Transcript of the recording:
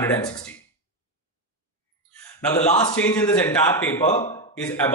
160. Now the last change in this entire paper is about